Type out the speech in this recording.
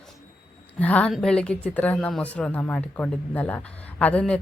ನಾನು ಬೆಳಗ್ಗೆ ಚಿತ್ರಾನ್ನ ಮೊಸರನ್ನ ಮಾಡಿಕೊಂಡಿದ್ನಲ್ಲ, ಅದನ್ನೇ.